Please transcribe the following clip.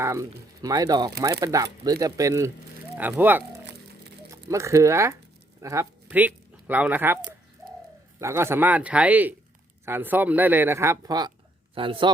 ามไม้ดอกไม้ประดับหรือจะเป็น พวก มะเขือนะครับพริกเรานะครับ เราก็สามารถใช้ สารส้มได้เลยนะครับ เพราะสารส้ม